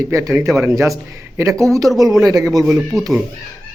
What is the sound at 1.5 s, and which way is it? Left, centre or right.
Speech, centre.